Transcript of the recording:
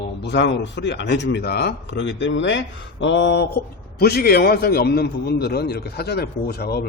무상으로 수리 안 해줍니다. 그렇기 때문에 부식의 영원성이 없는 부분들은 이렇게 사전에 보호 작업을